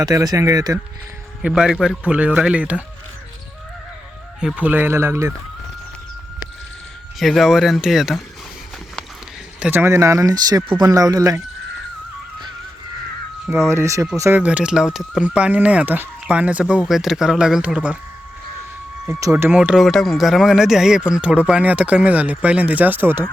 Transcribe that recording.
आता याला शेंगा येतात. हे बारीक बारीक फुलं येऊ राहिले इथं. हे फुलं यायला लागलेत. हे गावार आणि ते येतं. त्याच्यामध्ये नानाने शेपू पण लावलेला आहे. गवारी, शेपू सगळं घरीच लावतात, पण पाणी नाही आता. पाण्याचं बघू, काहीतरी करावं लागेल थोडंफार. एक छोटी मोटर वगैरे टाकून. घरामागे नदी आहे, पण थोडं पाणी आता कमी झाले. पहिल्यांदा जास्त होतं.